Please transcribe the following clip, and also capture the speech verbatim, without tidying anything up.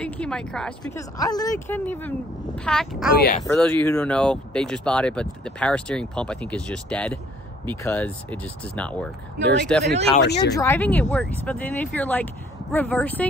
Think he might crash because I literally couldn't even pack out. Oh yeah, for those of you who don't know, they just bought it, but the power steering pump I think is just dead because it just does not work. There's No, like, definitely power when you're steering. driving, it works, but then if you're like reversing,